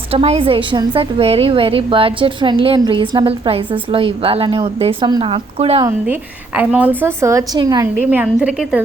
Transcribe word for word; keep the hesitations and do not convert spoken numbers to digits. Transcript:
Customizations at very very budget friendly and reasonable ప్రైసెస్లో ఇవ్వాలనే ఉద్దేశం నాకు కూడా ఉంది. I'm also searching అండి. మీ అందరికీ తెలుసు.